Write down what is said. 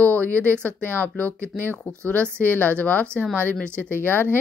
तो ये देख सकते हैं आप लोग कितने खूबसूरत से लाजवाब से हमारी मिर्चें तैयार हैं।